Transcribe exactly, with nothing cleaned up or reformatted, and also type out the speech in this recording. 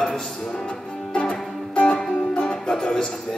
Опустел, готовясь к.